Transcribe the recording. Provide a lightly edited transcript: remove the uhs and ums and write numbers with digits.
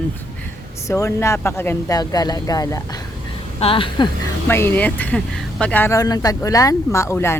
So, napakaganda, gala-gala. Ah, mainit. Pag araw ng tag-ulan, maulan.